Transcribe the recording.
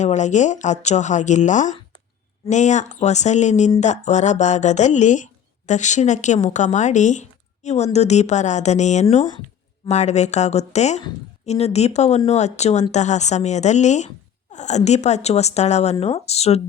ಒಳಗೆ ಹಚ್ಚೋ ಹಾಗಿಲ್ಲ. ಮನೆಯ ಹೊಸಲಿನಿಂದ ಹೊರಭಾಗದಲ್ಲಿ ದಕ್ಷಿಣಕ್ಕೆ ಮುಖ ಮಾಡಿ ಈ ಒಂದು ದೀಪಾರಾಧನೆಯನ್ನು ಮಾಡಬೇಕಾಗುತ್ತೆ. ಇನ್ನು ದೀಪವನ್ನು ಹಚ್ಚುವಂತಹ ಸಮಯದಲ್ಲಿ ದೀಪ ಹಚ್ಚುವ ಸ್ಥಳವನ್ನು.